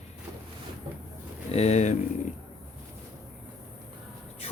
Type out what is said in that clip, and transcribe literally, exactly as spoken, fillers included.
E,